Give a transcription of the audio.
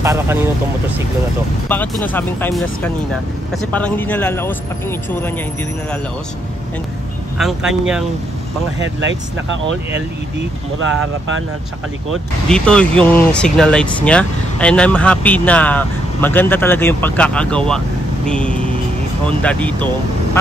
Para kanino itong motorsiklo na to? Bakit ko nasabing timeless kanina? Kasi parang hindi nalalaos, pati yung itsura niya hindi rin nalalaos. And ang kanyang mga headlights naka all LED mula harapan at saka likod. Dito yung signal lights niya. And I'm happy na maganda talaga yung pagkakagawa ni Honda dito.